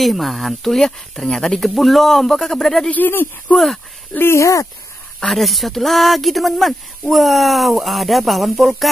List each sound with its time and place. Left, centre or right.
0.0 s speech: centre
2.9 s speech: left
3.5 s speech: centre
5.2 s speech: centre